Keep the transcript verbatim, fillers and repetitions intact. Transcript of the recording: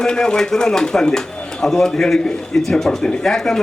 ವೈದ್ಯರು ನಮ್ಮ ತಂದೆ. ಅದು ಒಂದು ಹೇಳಿ ಇಚ್ಛೆ ಪಡ್ತೀನಿ. ಯಾಕಂದ್ರೆ.